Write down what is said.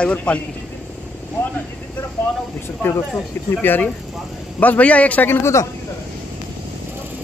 Driver पालकी देख सकते हो दोस्तों कितनी प्यारी है। बस भैया एक सेकंड को तो।